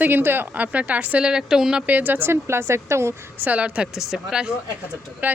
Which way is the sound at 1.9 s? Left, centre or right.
Right.